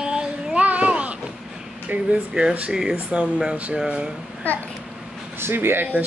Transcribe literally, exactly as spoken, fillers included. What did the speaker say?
This girl, she is something else, y'all. She be acting.